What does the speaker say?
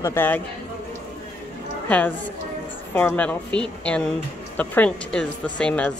The bag has 4 metal feet, and the print is the same as